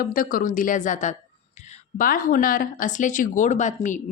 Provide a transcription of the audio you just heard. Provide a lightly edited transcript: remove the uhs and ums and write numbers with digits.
उपलब्ध करून दिल्या जातात. बाळ होणार असल्याची गोड बातमी.